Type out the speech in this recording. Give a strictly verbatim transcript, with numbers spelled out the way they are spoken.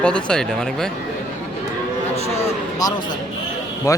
কত চাই এটা মানিক ভাই? একশো বারো স্যার। বয়স?